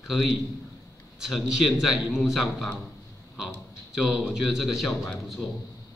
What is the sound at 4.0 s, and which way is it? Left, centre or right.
Speech, centre.